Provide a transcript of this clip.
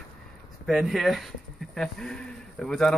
It's Ben here. We're down.